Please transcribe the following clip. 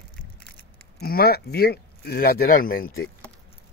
Más bien lateralmente.